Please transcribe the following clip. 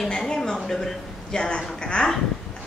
Emang udah berjalan kah?